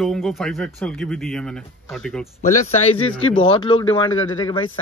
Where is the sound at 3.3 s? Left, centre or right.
Left.